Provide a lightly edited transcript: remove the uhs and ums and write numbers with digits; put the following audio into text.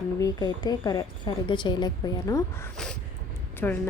Week అయితే సరిగ్గా చేయలేకపోయాను. చూడండి.